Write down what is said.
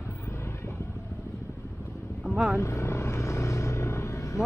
A month.